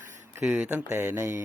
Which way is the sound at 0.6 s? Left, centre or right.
Right.